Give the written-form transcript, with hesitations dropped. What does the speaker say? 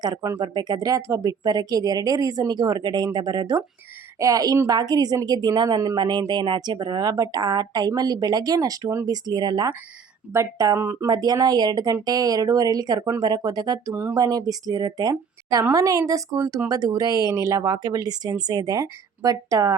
ಕರ್ಕೊಂಡು ಬರಬೇಕಾದ್ರೆ ಅಥವಾ ಬಿಟ್ಟು ಬರೋಕ್ಕೆ, ಇದೆರಡೇ ರೀಸನ್ನಿಗೆ ಹೊರಗಡೆಯಿಂದ ಬರೋದು. ಇನ್ನು ಬಾಕಿ ರೀಸನ್ಗೆ ದಿನ ನನ್ನ ಮನೆಯಿಂದ ಏನು ಆಚೆ ಬರೋಲ್ಲ. ಬಟ್ ಆ ಟೈಮಲ್ಲಿ ಬೆಳಗ್ಗೇನು ಅಷ್ಟೊಂದು ಬಿಸಿಲಿರಲ್ಲ. ಬಟ್ ಮಧ್ಯಾಹ್ನ 2 ಗಂಟೆ 2:30ಲಿ ಕರ್ಕೊಂಡು ಬರೋಕ್ಕೆ ಹೋದಾಗ ತುಂಬಾ ಬಿಸಿಲಿರುತ್ತೆ. ನಮ್ಮನೆಯಿಂದ ಸ್ಕೂಲ್ ತುಂಬ ದೂರ ಏನಿಲ್ಲ, ವಾಕೇಬಲ್ ಡಿಸ್ಟೆನ್ಸೇ ಇದೆ. ಬಟ್.